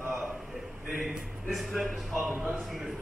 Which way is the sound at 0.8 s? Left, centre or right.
Centre.